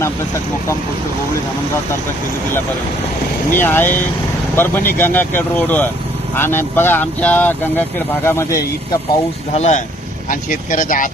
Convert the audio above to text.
अभ्यासक, मुक्काम पोस्ट गोवळी, धामणगाव, तालुका सेलू, जिल्हा परभणी. मी आहे परभणी गंगाखेड रोडवर आणि बघा, आमच्या गंगाखेड भागामध्ये इतका पाऊस झाला आहे आणि शेतकऱ्याचा.